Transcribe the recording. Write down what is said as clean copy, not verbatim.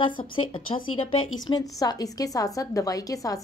सबसे अच्छा सिरप है। इसमें इसके साथ साथ दवाई के साथ।